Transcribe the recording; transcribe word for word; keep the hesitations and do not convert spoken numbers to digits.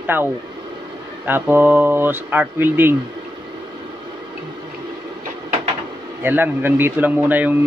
Tau. Tapos arc welding. Yan lang, hanggang dito lang muna yung